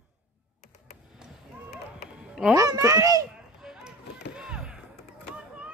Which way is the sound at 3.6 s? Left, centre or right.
Centre.